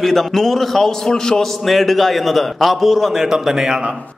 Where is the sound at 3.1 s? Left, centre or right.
Centre.